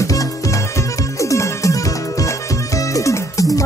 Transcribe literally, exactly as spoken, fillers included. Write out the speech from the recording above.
(no speech)